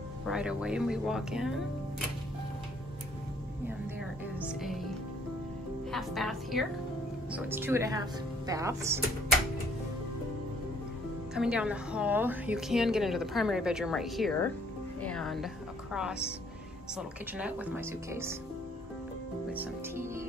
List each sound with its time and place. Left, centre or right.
0.3 s a woman's voice: centre
4.4 s a woman's voice: centre
5.9 s a woman's voice: centre
11.3 s a woman's voice: centre
19.5 s a woman's voice: centre